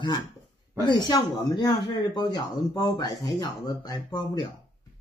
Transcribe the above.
看，那像我们这样式儿的包饺子，包白菜饺子，包不了。